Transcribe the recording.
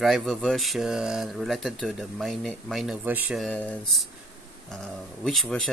Driver version, related to the minor versions, which version.